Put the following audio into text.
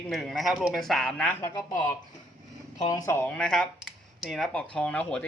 อีกหนึ่งนะครับ รวมเป็น3นะ แล้วก็ปลอก ทอง2นะครับ นี่นะปลอกทองนะหัวจะ